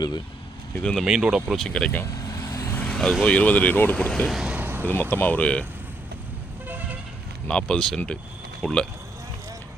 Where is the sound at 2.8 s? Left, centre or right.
Centre.